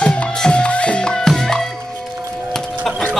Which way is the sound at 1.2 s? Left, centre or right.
Centre.